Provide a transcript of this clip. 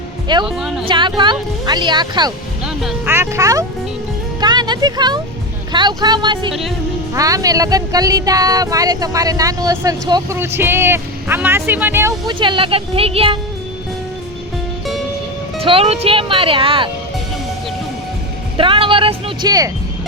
એવું ચા પાવ આલી, આ ખાવ. આ ખાવ કા નથી ખાવું? ખાવ ખાવ માસી. હા, મેં લગ્ન કરી લીધા. મારે તો મારે નાનું અસલ છોકરું છે. આ માસી મને એવું પૂછે, લગ્ન થઈ ગયા? છોરું છે મારે, હા. 3 વર્ષનું છે.